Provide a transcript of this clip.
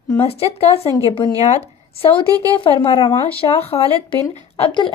मस्जिद का संग बुनियाद सऊदी के फरमारवा शाह खालिद बिन अब्दुल।